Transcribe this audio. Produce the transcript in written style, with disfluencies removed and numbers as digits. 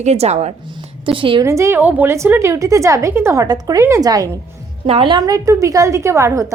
যাওয়ার। তো সেই অনুযায়ী ও বলেছিল ডিউটিতে যাবে, কিন্তু হঠাৎ করেই না যায়নি। নাহলে আমরা একটু বিকাল দিকে বার হতাম।